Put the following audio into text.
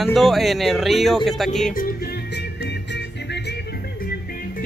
Ando en el río que está aquí.